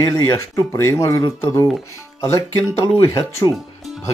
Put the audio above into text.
ಮೇಲೆ ಎಷ್ಟು ಪ್ರೇಮವಿರುತ್ತದೋ ಅದಕ್ಕಿಂತಲೂ ಹೆಚ್ಚು.